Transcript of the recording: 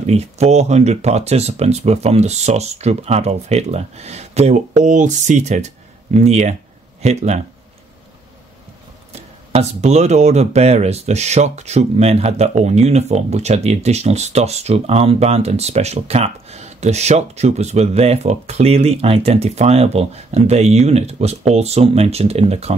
400 participants were from the Stosstrupp Adolf Hitler. They were all seated near Hitler. As blood order bearers, the shock troop men had their own uniform, which had the additional Stosstrupp armband and special cap. The shock troopers were therefore clearly identifiable, and their unit was also mentioned in the